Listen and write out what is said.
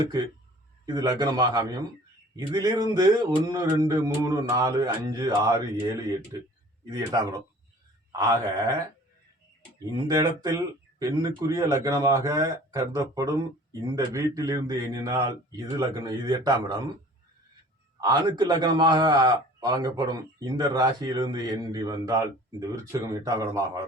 இது லக்னமாக அமையும். இதிலிருந்து 1 2 3 4 5 6 7 8 இது எட்டாம் இடம். ஆக இந்த இடத்தில் பெண்ணுக்குரிய லக்னமாக கருதப்படும் இந்த வீட்டிலிருந்து எண்ணினால் இது லக்னம், இது எட்டாம் இடம். ஆணுக்கு லக்னமாக வழங்கப்படும் இந்த ராசியிலிருந்து எண்ணி வந்தால் இந்த விருட்சகம் எட்டாம் இடமாக.